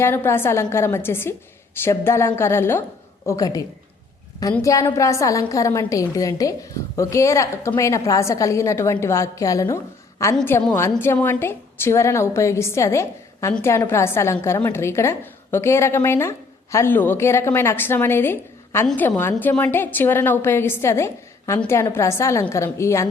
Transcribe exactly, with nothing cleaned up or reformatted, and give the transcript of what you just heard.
అంత్యానుప్రాస అలంకారం వచ్చేసి శబ్దాలంకారాల్లో ఒకటి. అంత్యానుప్రాస అలంకారం అంటే ఏంటిదంటే ఒకే రకమైన ప్రాస కలిగినటువంటి వాక్యాలను అంత్యము, అంత్యము అంటే చివరన ఉపయోగిస్తే అదే అంత్యానుప్రాస అలంకారం అంటారు. ఇక్కడ ఒకే రకమైన హల్లు, ఒకే రకమైన అక్షరం అనేది అంత్యము, అంత్యము అంటే చివరన ఉపయోగిస్తే అదే అంత్యానుప్రాస అలంకారం. ఈ.